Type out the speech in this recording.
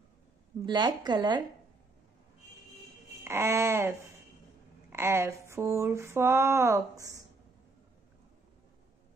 Black color. F. F for fox.